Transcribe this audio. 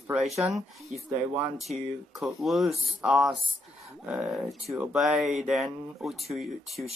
If they want to coerce us to obey, then or to.